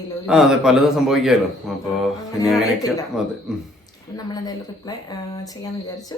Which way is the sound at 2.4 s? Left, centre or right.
Centre.